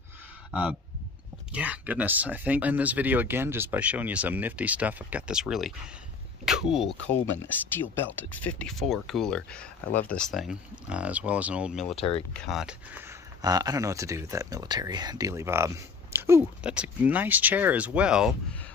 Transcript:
Yeah, goodness, I think in this video again, just by showing you some nifty stuff, I've got this really cool Coleman steel belted 54 cooler. I love this thing, as well as an old military cot. I don't know what to do with that military dealy bob. Ooh, that's a nice chair as well.